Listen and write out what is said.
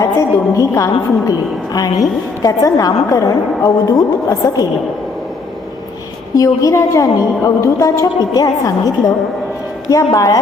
बाळाचे दोन्ही कान फुंकले आणि त्याचं नामकरण अवधूत असं केलं. योगीराजांनी अवधूताच्या पित्यास सांगितलं, या बाळा.